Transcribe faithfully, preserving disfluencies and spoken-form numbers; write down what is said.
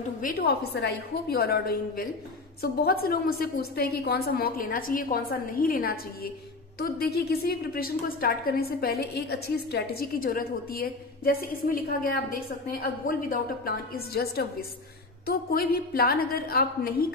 To Way to Officer, I hope you all are doing well. So बहुत से लोग मुझसे पूछते हैं कि कौन सा मॉक लेना चाहिए, कौन सा नहीं लेना चाहिए। तो देखिए, किसी भी प्रिपरेशन को स्टार्ट करने से पहले एक अच्छी स्ट्रेटेजी की जरूरत होती है। जैसे इसमें लिखा गया, आप देख सकते हैं, a goal without a plan is just a wish. तो कोई भी प्लान अगर आप नहीं